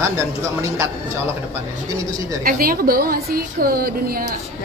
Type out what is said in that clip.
Dan juga meningkat insya Allah ke depannya. Mungkin itu sih dari Aktingnya kebawa nggak sih ke dunia?